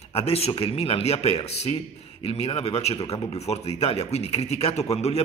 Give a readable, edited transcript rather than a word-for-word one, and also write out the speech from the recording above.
Adesso che il Milan li ha persi, il Milan aveva il centrocampo più forte d'Italia, quindi criticato quando li ha